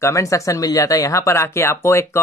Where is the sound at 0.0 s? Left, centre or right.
Left.